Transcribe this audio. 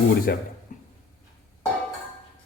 കൂടി ചേർക്കാം.